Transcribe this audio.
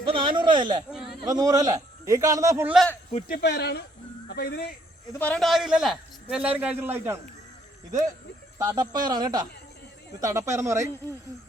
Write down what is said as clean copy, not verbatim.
ഇപ്പൊ 400 രൂപയല്ലേ? അപ്പൊ 100 അല്ലേ? ഈ കാണുന്ന ഫുള്ള് കുറ്റിപ്പയറാണ്. അപ്പൊ ഇത് പറയേണ്ട കാര്യമില്ലല്ലേ, ഇതെല്ലാരും കഴിച്ചിട്ടുള്ള ഐറ്റാണ്. ഇത് തടപ്പയറാണ് കേട്ടാ. ഇത് തടപ്പയറെന്ന് പറയും.